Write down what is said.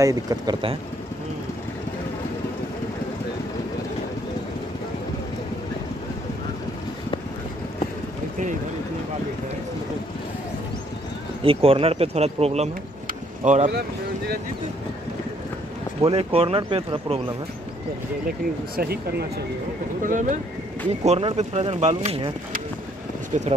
ये दिक्कत करता है। देखते हैं इधर इतने बालू है, ये कॉर्नर पे थोड़ा प्रॉब्लम है। और आप बोले कॉर्नर पे थोड़ा प्रॉब्लम है, लेकिन सही करना चाहिए। ये कॉर्नर पे थोड़ा जन बालू नहीं है, इस पे थोड़ा।